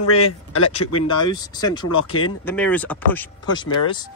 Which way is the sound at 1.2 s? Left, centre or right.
Centre.